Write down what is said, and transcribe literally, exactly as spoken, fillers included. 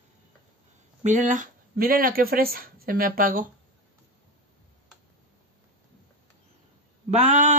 Mírenla, mírenla qué fresa. Se me apagó. Bye.